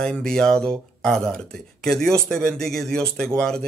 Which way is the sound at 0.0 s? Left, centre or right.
Centre.